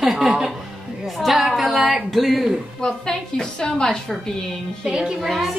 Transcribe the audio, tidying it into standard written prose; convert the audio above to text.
All right. Stuck like glue. Well, thank you so much for being here. Thank you for having